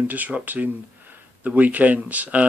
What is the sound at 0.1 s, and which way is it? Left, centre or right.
Speech, right.